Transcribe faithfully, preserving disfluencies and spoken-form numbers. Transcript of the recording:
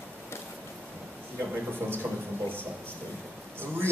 You got microphones coming from both sides. There you go. The real.